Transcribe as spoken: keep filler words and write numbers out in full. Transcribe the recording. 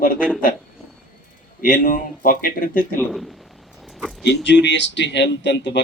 ಬರ್ದಿರ್ತಾರೆ. ಏನು ಪಾಕೆಟ್ ಇರ್ತೈತಿಲ್ಲ ಅದು, injurious to health ಅಂತ.